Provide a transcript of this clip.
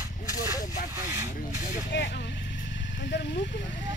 कुकुरको बाटो घोरे हुन्छ नि। ए अँ, अन्त मुख।